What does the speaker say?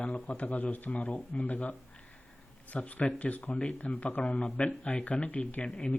Channel కొత్తగా చూస్తున్నారు, ముందుగా సబ్స్క్రైబ్ చేసుకోండి. దాని పక్కన ఉన్న బెల్ ఐకాన్ని క్లిక్ చేయండి.